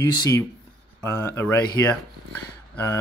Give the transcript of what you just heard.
UC array here.